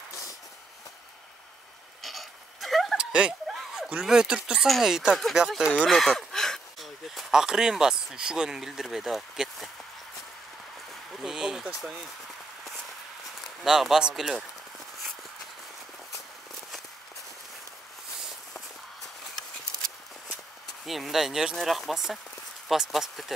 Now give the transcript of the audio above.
Эй, күлбөй туруп турсаң, эй, и так биякта өлүп атат. Акырын бас, үшүгөнүңдү билдирбей, давай, кетти. Колуңду ташта. Дагы басып келе бер. И мындай нежныйраак бассаң, бас, басып кете.